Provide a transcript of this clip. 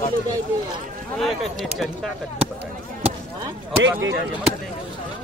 एक चढ़ी का कर पता नहीं।